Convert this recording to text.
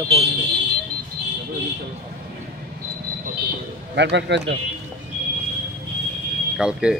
কালকে।